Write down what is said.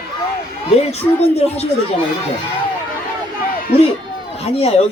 내일 출근들 하셔야 되잖아요, 그죠? 우리 아니야, 여기.